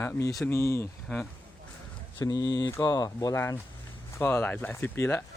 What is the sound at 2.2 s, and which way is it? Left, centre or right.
Speech, left.